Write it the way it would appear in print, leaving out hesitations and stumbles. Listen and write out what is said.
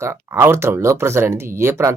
ఆవర్తనం లో ప్రెజర్ అనేది ఏ ప్రాంతం?